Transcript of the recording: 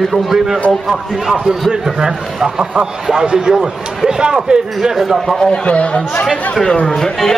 Je komt binnen op 1828, hè? Daar zit jongen. Ik ga nog even zeggen dat we ook een schitterende